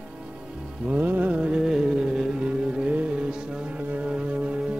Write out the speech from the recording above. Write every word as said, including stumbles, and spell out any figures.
म रे नि रे सा।